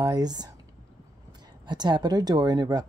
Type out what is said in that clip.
Eyes. A tap at her door interrupted.